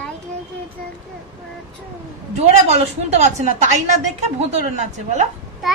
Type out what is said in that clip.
জোরে বলো, শুনতে পাচ্ছি না। তাই না দেখে ভোঁতরে নাচে, বলো।